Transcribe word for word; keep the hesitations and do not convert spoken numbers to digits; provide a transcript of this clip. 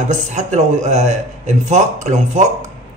بس حتى لو آه، انفاق، لو انفاق.